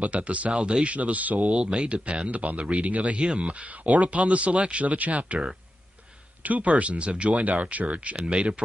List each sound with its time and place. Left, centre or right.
0.0 s speech: right
0.9 s speech: right
1.6 s speech: right
6.4 s speech: right